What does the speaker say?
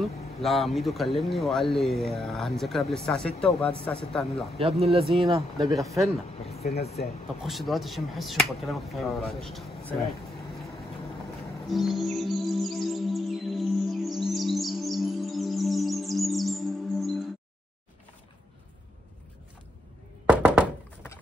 لا، ميدو كلمني وقال لي هنذاكر قبل الساعة 6 وبعد الساعة 6 هنلعب. يا ابن اللذينه، ده بيغفلنا. غفلنا إزاي؟ طب خش دلوقتي عشان ما احسش وبكلمك فاهم. خلاص قشطة. سلام.